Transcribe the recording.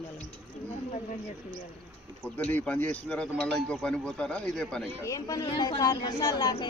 పొద్దున్న ఈ పని చేసిన తర్వాత మళ్ళీ ఇంకో పని పోతారా? ఇదే పని ఇంకా? ఏం పనులు ఉన్నాయి సార్, వర్షాలు లేక.